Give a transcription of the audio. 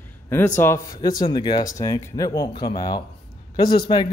And it's off, it's in the gas tank, and it won't come out because it's magnetic.